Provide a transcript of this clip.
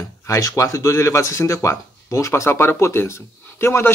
Raiz 4 de 2 elevado a 64. Vamos passar para a potência. Tem uma das